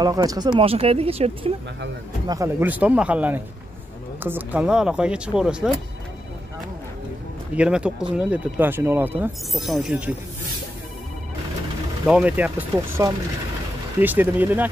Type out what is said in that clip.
Aloqaga chiqasizlar. Mashina qayerdagi? Shu yerdikimi? Mahallada. Mahalla, Guliston mahallaniki. Qiziqqanlar aloqaga chiqaverasizlar. 29 million deb turibdi shu 06ni, 93-yil. Davom etyapmiz. 95 dedim yilini.